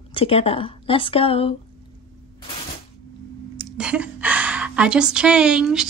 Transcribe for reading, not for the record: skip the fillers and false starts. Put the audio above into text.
Together. Let's go. I just changed.